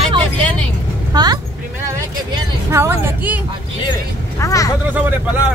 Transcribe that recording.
Vez que vienen. ¿Ah? Primera vez que vienen. ¿A dónde? ¿Aquí? Aquí. Mire, nosotros somos de palabra.